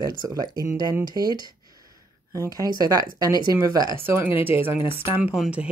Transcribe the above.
They're sort of like indented. Okay, so that's, and it's in reverse. So what I'm going to do is I'm going to stamp onto